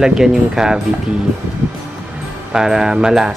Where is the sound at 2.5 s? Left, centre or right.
Centre.